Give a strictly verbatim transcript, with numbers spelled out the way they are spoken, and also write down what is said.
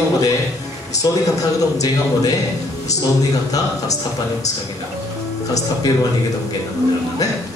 Ode Isolni kata gdo ongjenga ode Isolni kata kastapani ongskagena kastape ruani gdo ongena ne.